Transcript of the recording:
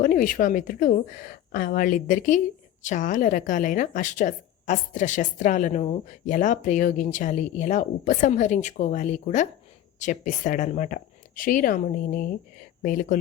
అని విశ్వామిత్రుడు వాళ్ళిద్దరికీ చాలా రకాలైన అస్త్రశస్త్రాలను ఎలా ప్రయోగించాలి, ఎలా ఉపసంహరించుకోవాలి కూడా చెప్పిస్తాడనమాట. శ్రీరామునిని మేలుకొలు.